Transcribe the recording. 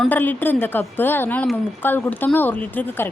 1.5 litre இந்த cup. அதனால் நம்ம முக்கால் கொடுத்தோம்னா 1 லிட்டருக்கு கரெக்ட்.